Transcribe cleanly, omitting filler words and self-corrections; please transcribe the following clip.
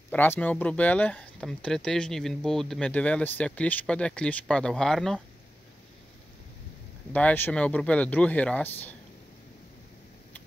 Раз ми обробили, там 3 тижні він був, ми дивилися, як кліщ паде, кліщ падав гарно. Далі ми обробили другий раз.